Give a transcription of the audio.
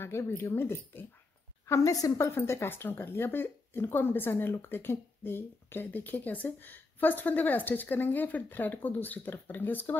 आगे वीडियो में देखते हैं। हमने सिंपल फंदे कास्ट ऑन कर लिया। अभी इनको हम डिजाइनर लुक देखिए कैसे। फर्स्ट फंदे को स्टिच करेंगे, फिर थ्रेड को दूसरी तरफ करेंगे, उसके बाद।